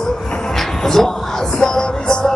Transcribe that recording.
So hasta la vista.